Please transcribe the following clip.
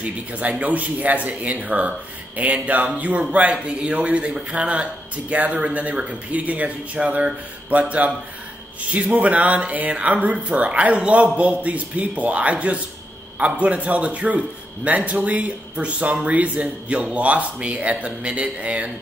Because I know she has it in her. And you were right. They were kind of together and then they were competing against each other. But she's moving on, and I'm rooting for her. I love both these people. I'm going to tell the truth. Mentally, for some reason, you lost me at the minute and